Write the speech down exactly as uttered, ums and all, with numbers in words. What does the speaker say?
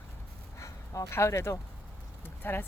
어, 가을에도 잘할 수.